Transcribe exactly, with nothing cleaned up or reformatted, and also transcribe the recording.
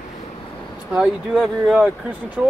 Uh, you do have your uh, cruise control.